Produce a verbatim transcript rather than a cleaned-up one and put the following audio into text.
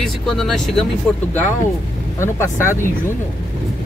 Desde quando nós chegamos em Portugal, ano passado, em junho.